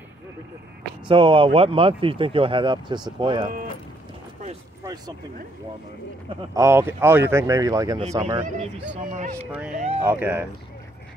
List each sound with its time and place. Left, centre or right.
1.0 s speech: right
4.8 s a sound: centre
6.5 s speech: centre; by 9.5 s right
10.0 s speech: centre